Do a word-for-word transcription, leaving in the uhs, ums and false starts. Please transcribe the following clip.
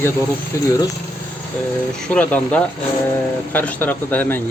Doğru sürüyoruz. E, şuradan da e, karşı tarafta da hemen.